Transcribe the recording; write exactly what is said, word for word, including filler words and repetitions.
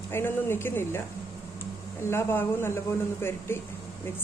അതിനൊന്നും നിൽക്കുന്നില്ല. എല്ലാ ഭാഗവും നല്ലപോലെ ഒന്ന് പുരട്ടി മിക്സ്.